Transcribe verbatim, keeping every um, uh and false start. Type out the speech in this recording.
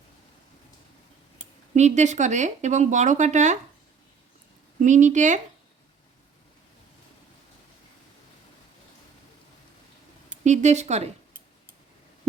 নির্দেশ করে এবং বড় কাঁটা মিনিটের নির্দেশ করে।